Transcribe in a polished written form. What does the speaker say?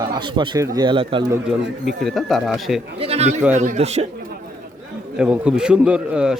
আশপাশের যে এলাকার লোকজন বিক্রেতা তারা আসে বিক্রয়ের উদ্দেশ্যে এবং খুবই সুন্দর।